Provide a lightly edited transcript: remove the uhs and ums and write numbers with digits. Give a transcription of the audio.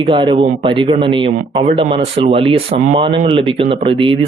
അംഗീകാരവും പരിഗണനയും അവളുടെ മനസ്സിൽ വലിയ സമ്മാനങ്ങൾ ലഭിക്കുന്ന പ്രതീതി.